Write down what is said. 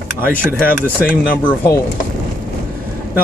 I should have the same number of holes. Now